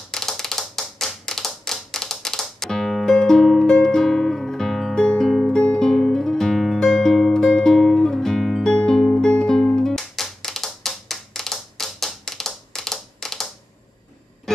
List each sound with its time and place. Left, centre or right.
0.1 s tap: centre
1.6 s music: centre
4.9 s guitar: centre
5.8 s music: centre